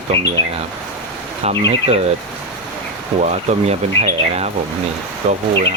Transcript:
ตัวเมียนะครับ ทำให้เกิด หัวตัวเมียเป็นแผลนะครับผมนี่ตัวผู้นะครับ